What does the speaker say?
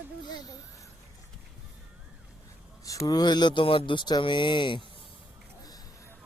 শুরু হইল তোমার দুষ্টামি।